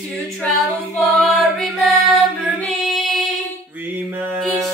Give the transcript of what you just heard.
To travel far, remember me. Remember. Each